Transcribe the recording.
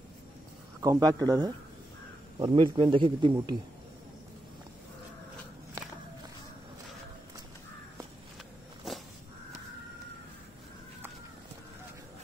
Compact अडर है और milk when देखिए कितनी मोटी है।